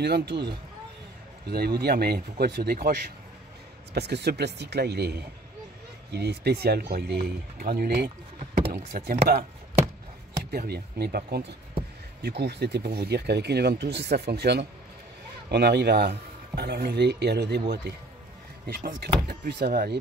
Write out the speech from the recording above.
Une ventouse. Vous allez vous dire, mais pourquoi elle se décroche? C'est parce que ce plastique là, il est spécial, quoi. Il est granulé, donc ça tient pas super bien. Mais par contre, du coup, c'était pour vous dire qu'avec une ventouse, ça fonctionne. On arrive à l'enlever et à le déboîter. Et je pense que plus ça va aller,